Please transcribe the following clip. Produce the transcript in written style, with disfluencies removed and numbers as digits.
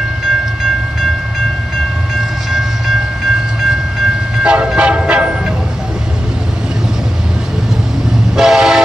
(no speech)